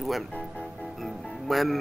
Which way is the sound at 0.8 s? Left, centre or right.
Centre.